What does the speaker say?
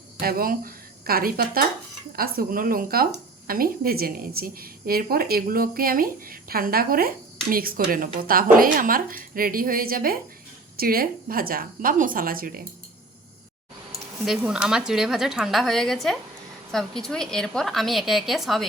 এবং কারি পাতা আর শুকনো লঙ্কাও আমি ভেজে নিয়েছি। এরপর এগুলোকে আমি ঠান্ডা করে মিক্স করে নেবো, তাহলেই আমার রেডি হয়ে যাবে চিড়ে ভাজা বা মশলা চিড়ে। দেখুন, আমার চিড়ে ভাজা ঠান্ডা হয়ে গেছে সব কিছুই। এরপর আমি একে একে সব।